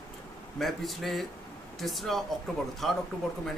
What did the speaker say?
मैं पिछले 3 अक्टूबर को मैंने।